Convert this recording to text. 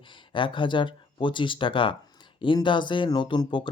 1025 টাকা। ইন্দাসে নতুন।